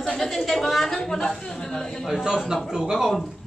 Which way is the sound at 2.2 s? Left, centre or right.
Centre.